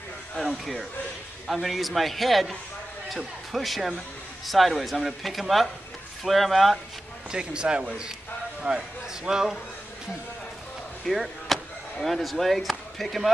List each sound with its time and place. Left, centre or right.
0.4 s speech: centre
7.2 s a man's voice: centre
11.1 s speech: centre